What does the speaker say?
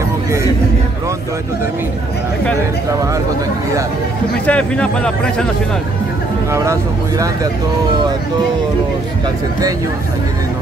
Que pronto esto termine para poder trabajar con tranquilidad. Su mensaje final para la prensa nacional. Un abrazo muy grande a todos los calceteños, a quienes nos